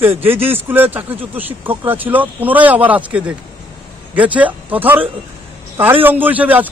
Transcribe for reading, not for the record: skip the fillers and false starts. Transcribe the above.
যে যে স্কুলে চাকরিচ্যুত শিক্ষকরা ছিল পুনরায় আবার আজকে গেছে, তথা তারই অঙ্গ হিসেবে।